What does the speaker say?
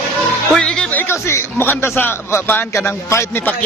Uy, ikaw si mukanta sa paan ka ng fight ni Pacquiao.